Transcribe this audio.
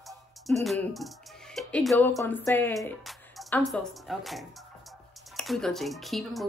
It go up on the side. I'm so, okay. We're gonna just keep it moving.